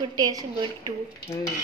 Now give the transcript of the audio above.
Tastes good too.